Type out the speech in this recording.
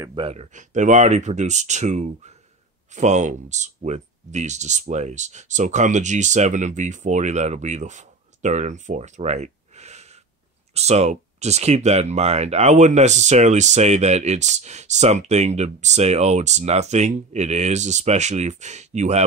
Better. They've already produced two phones with these displays. So come the G7 and V40, that'll be the third and fourth, right? So just keep that in mind. I wouldn't necessarily say that it's something to say, oh, it's nothing. It is, especially if you have